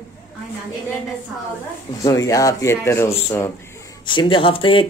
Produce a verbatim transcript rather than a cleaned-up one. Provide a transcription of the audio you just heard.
Aynen, ellerine sağlık. Afiyetler olsun. Şimdi haftaya